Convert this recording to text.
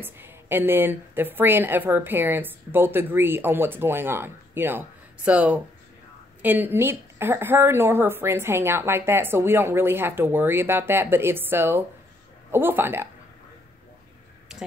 and then the friend of her parents both agree on what's going on, you know. So, and her nor her friends hang out like that, so we don't really have to worry about that. But if so, we'll find out.